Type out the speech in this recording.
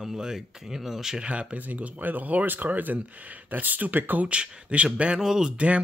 I'm like, you know, shit happens. And he goes, why the Horus cards and that stupid coach? They should ban all those damn